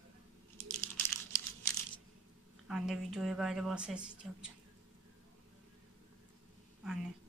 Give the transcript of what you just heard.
Anne, videoyu galiba sessiz yapacağım. Anne.